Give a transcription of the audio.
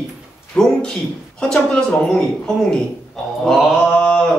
롱키, 허참 플러스 멍멍이, 허몽이. 아.